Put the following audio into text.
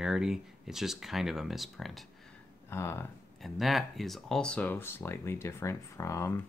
Rarity. It's just kind of a misprint. And that is also slightly different from